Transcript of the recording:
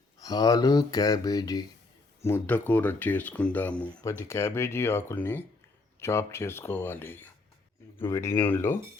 ఆలు క్యాబేజీ ముద్దకూర చేసుకుందాము. 10 క్యాబేజీ ఆకుల్ని చాప్ చేసుకోవాలి. వేడి నూనెలో.